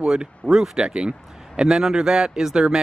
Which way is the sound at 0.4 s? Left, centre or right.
Left.